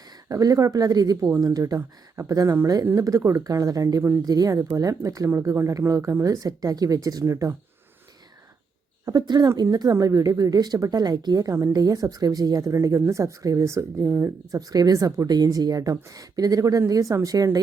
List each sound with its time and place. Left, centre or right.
0.3 s a woman's voice: right
9.0 s a woman's voice: right
12.7 s speech: right
14.5 s a woman's voice: right